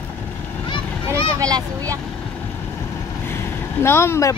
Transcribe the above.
Pero se me la suya. No, hombre.